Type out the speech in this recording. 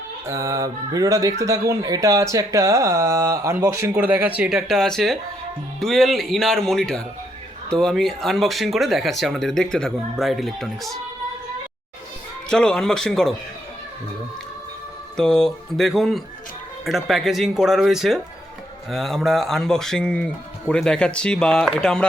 ভিডিওটা দেখতে থাকুন। এটা আছে একটা আনবক্সিং করে দেখাচ্ছি। এটা একটা আছে dual inner monitor. তো আমি আনবক্সিং করে দেখাচ্ছি আপনাদের, দেখতে থাকুন ব্রাইট ইলেকট্রনিক্স। চলো আনবক্সিং করো। তো দেখুন, এটা প্যাকেজিং করা রয়েছে। আমরা আনবক্সিং করে দেখাচ্ছি বা এটা আমরা।